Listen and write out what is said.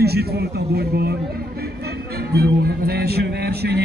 Is itt volt a bolyban. Bilbónak az első versenye.